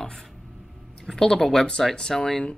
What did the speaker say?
I've pulled up a website selling